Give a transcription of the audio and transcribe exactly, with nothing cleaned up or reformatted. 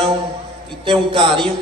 Que tem um carinho.